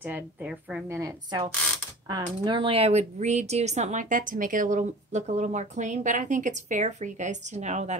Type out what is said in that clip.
Dead there for a minute. So normally I would redo something like that to make it look a little more clean, but I think it's fair for you guys to know that.